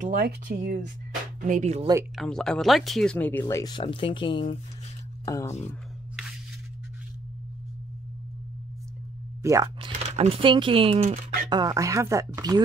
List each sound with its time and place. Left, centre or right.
0.0 s speech: right
2.1 s speech: centre
9.4 s speech: centre
11.5 s speech: centre